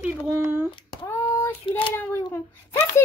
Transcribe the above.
Biberon. Oh, celui-là, il a un biberon. Ça, c'est